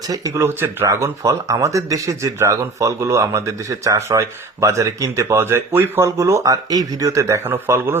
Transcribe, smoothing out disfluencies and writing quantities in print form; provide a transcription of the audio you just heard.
এগুলো হচ্ছে ড্রাগন ফল। আমাদের দেশে যে ড্রাগন ফলগুলো আমাদের দেশে চাষ হয়, বাজারে কিনতে পাওয়া যায়, ওই ফলগুলো আর এই ভিডিওতে দেখানো ফলগুলো।